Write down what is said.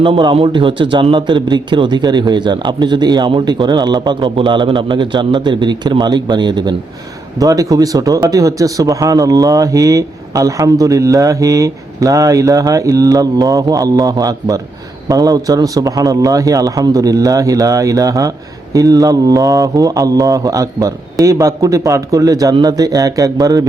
নম্বর আমলটি হচ্ছে জান্নাতের বৃক্ষের অধিকারী হয়ে যান। আপনি যদি এই আমলটি করেন, আল্লাহ পাক রব্বুল আলামিন আপনাকে জান্নাতের বৃক্ষের মালিক বানিয়ে দেবেন। দোয়াটি খুবই ছোট। দোয়াটি হচ্ছে সুবহানাল্লাহি আলহামদুলিল্লাহি লা ইলাহা ইল্লাল্লাহু আল্লাহু আকবার। বাংলা উচ্চারণ সুবহানাল্লাহি আলহামদুলিল্লাহি লা ইলাহা ইল্লাল্লাহু আল্লাহু আকবার। এই বাক্যটি পাঠ করলে জান্নাতে এক একবারের।